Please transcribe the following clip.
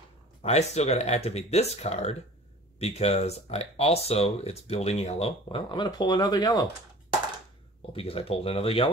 I still got to activate this card because it's building yellow. Well, I'm going to pull another yellow. Well, because I pulled another yellow,